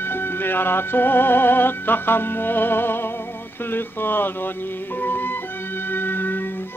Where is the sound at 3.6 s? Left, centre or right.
Left.